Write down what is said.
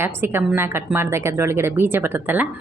ಕ್ಯಾಪ್ಸಿಕಮ್ನ cut ಮಾಡಿದಾಗ ಅದರೊಳಗಡೆ ಬೀಜ ಬರುತ್ತಲ್ಲ.